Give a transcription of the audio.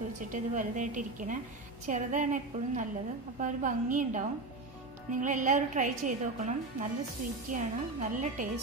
വെച്ചിട്ട് ഇത് വലുതായിട്ടിരിക്കണേ. ചെറുതാണ് എപ്പോഴും നല്ലത്. അപ്പോൾ ഒരു ഭംഗിയുണ്ടാവും. നിങ്ങളെല്ലാവരും ട്രൈ ചെയ്ത് നോക്കണം. നല്ല സ്വീറ്റിയാണ്, നല്ല ടേസ്റ്റ്.